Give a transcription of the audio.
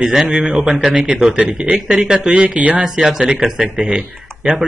Design view में open करने के दो तरीके। एक तरीका तो ये है कि यहाँ से आप सेलेक्ट कर सकते हैं। यहाँ पर।